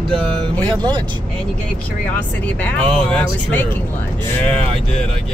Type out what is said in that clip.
And we had lunch. And you gave Curiosity a bath while I was making lunch. Yeah, I did.